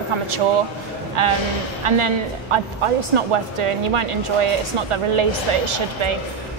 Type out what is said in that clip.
Become a chore, and then it's not worth doing. You won't enjoy it. It's not the release that it should be.